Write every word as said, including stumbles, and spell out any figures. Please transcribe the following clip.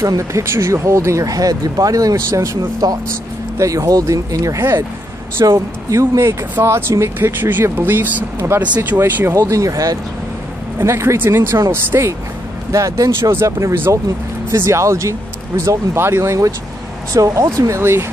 From the pictures you hold in your head. Your body language stems from the thoughts that you hold in, in your head. So you make thoughts, you make pictures, you have beliefs about a situation you hold in your head, and that creates an internal state that then shows up in a resultant physiology, resultant body language. So ultimately,